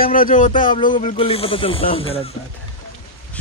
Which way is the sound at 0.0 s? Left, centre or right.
Left.